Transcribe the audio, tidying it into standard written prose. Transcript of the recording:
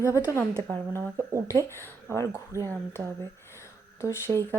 এইভাবে তো নামতে পারবো না, আমাকে উঠে আবার ঘুরে নামতে হবে। তো সেই।